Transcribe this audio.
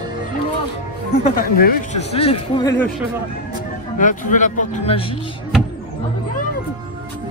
Suis-moi. Mais oui, je te suis. J'ai trouvé le chemin. On a trouvé la porte magique. Oh, regarde.